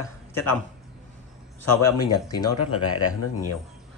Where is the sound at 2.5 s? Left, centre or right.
Left.